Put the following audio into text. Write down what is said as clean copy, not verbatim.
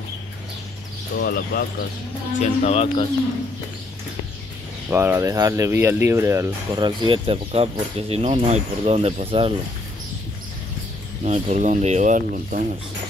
Todas las vacas, 80 vacas, para dejarle vía libre al corral 7 acá, porque si no, no hay por dónde pasarlo, no hay por dónde llevarlo. Entonces.